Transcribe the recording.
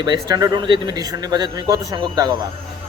বা স্ট্যান্ডার্ড অনুযায়ী তুমি ডিসিশন নিবা যে তুমি কত সংখ্যক দাগাবা।